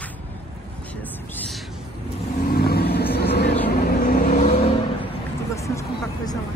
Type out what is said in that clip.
Jesus. Jesus me ajuda. Eu tô gostando de comprar coisa lá.